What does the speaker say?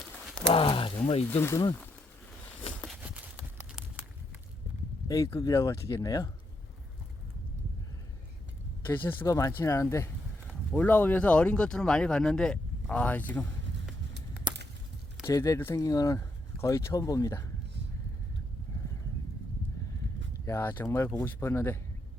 와, 정말 이 정도는 A급이라고 할 수 있겠네요. 개체수가 많진 않은데 올라오면서 어린 것들은 많이 봤는데, 아, 지금 제대로 생긴 거는 거의 처음 봅니다. 야, 정말 보고 싶었는데.